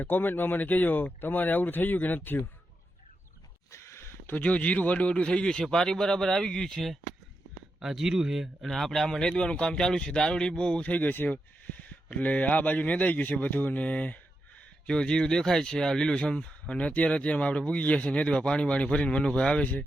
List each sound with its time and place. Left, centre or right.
0.0 s speech: left
3.7 s a sound: left
4.4 s speech: centre